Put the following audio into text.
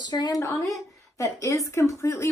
Strand on it that is completely